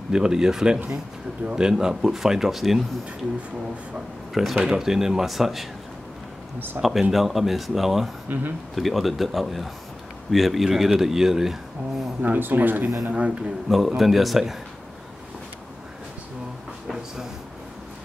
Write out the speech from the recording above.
Leave the ear flap. Okay. Then put 5 drops in. 2, 3, 4, 5. Press 5 drops in, then massage. Massage. Up and down, up and down, to get all the dirt out. Yeah. We have irrigated the ear already. Now Oh, it looks so much cleaner now. Now cleaner. No, then the other side. So, the other side.